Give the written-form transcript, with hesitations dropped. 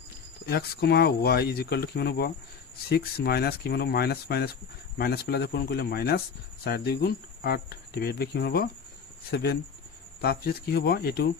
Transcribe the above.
X comma y is equal to কিমান হ'ব? Six minus কিমান হ'ব? Minus minus minus প্লাছে পূৰণ কৰিলে মাইনাছ, 4 2 গুণ 8, ডিভাইড বাই কিমান হ'ব? 7। তাৰপিছত কি হ'ব এইটো?